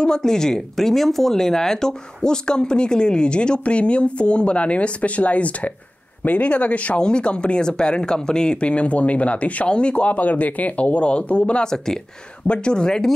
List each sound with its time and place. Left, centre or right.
0.0 s speech: centre